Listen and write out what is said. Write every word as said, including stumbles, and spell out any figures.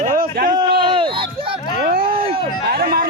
বাইরে মার।